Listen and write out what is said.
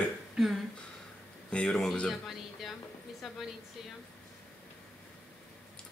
Nii, Jurmo, kui sa Siia panid ja mis sa panid siia?